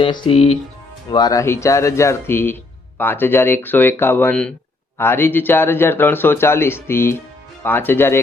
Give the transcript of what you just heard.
80, Varahi 4000થી 5151, Harij 4340થી 5000.